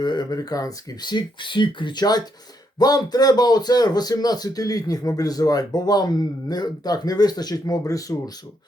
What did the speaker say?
Американський, всі кричать: вам треба оце 18-літніх мобілізувати, бо вам не вистачить мобресурсу.